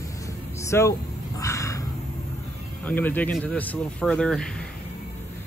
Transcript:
So I'm gonna dig into this a little further.